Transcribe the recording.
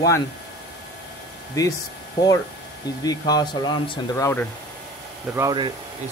One, this port is because alarms and the router. The router is